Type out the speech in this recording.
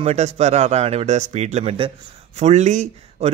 Kilometres per hour ആണ് ഇവിടുത്തെ speed limit. Fully ഒരു